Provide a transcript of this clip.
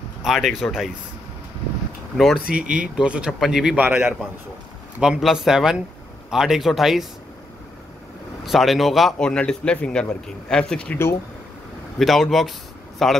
8/128। Nord CE 256 GB 12,500। OnePlus 7 8/128 9.5 का, original display, finger working. F62 without box। साढ़े।